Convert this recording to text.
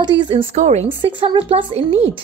In scoring 600 plus in NEET.